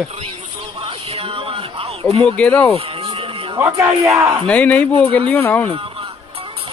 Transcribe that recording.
اوہ موگے دا اوہ۔ نہیں نہیں، بوگل نہیں ہونا ہن۔